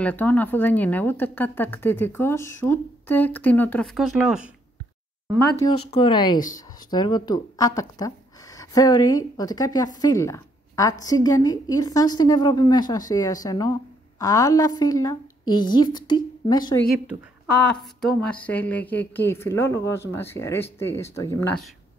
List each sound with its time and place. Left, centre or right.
0.0 s a woman's voice: centre
5.6 s a woman's voice: centre
17.6 s a woman's voice: centre